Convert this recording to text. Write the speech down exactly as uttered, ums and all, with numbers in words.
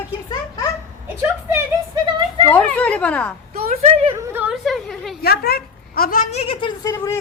Bakayım sen? Ha? E çok sevdi istedi o yüzden. Doğru söyle bana. Doğru söylüyorum, doğru söylüyorum. Yaprak, ablan niye getirdi seni buraya?